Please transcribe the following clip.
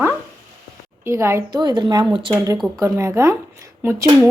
ಈಗ ಆಯಿತು. ಇದ್ರ ಮ್ಯಾಗ ಮುಚ್ಚೋಣ್ರಿ. ಕುಕ್ಕರ್ ಮ್ಯಾಗ ಮುಚ್ಚಿ.